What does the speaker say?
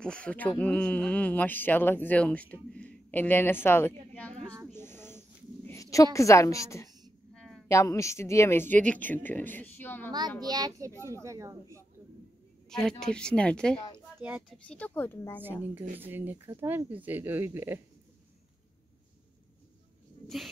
Uf, çok maşallah güzel olmuştu. Ellerine sağlık. Çok kızarmıştı. Yanmıştı diyemeyiz. Yedik çünkü. Ama diğer tepsi güzel olmuştu. Diğer tepsi nerede? Diğer tepsiyi de koydum ben ya. Senin gözlerin ne kadar güzel öyle.